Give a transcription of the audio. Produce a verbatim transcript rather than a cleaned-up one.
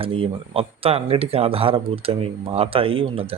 మొత్తం అన్నిటికీ ఆధారభూతమై మాత అయి ఉన్నది.